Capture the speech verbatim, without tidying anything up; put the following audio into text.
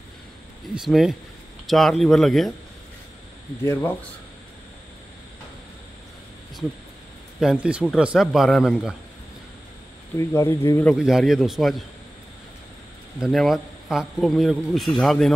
इसमें चार लीवर लगे हैं, गियर बॉक्स, इसमें पैंतीस फुट रस्सा है बारह एम एम का। तो ये गाड़ी डिलीवर होकर जा रही है दोस्तों आज। धन्यवाद। आपको मेरे को कोई सुझाव देना।